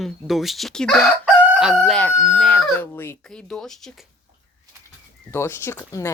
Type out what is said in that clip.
Дощик іде, але невеликий дощик. Дощик не.